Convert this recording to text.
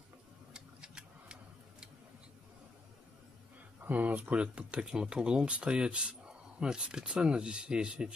Она у нас будет под таким вот углом стоять. Ну, это специально здесь есть, видите.